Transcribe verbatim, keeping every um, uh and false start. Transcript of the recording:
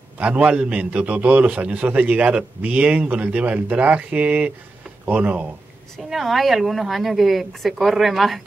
Anualmente, o to- todos los años, ¿sos de llegar bien con el tema del traje o no? Sí, no, hay algunos años que se corre más.